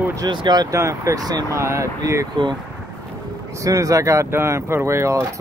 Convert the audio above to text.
Just got done fixing my vehicle. As soon as I got done, put away all the